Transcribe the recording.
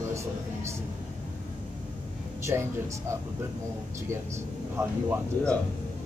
Those sort of things to change it up a bit more to get how you want it. Yeah.